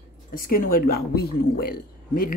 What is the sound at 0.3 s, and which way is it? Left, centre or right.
Speech, left.